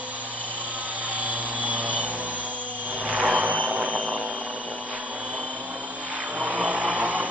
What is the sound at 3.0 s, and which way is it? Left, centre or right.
Vehicle, right.